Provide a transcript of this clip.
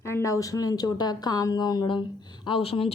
And అవసరం లేని చోట కామ్గా ఉండడం, అవసరమైన.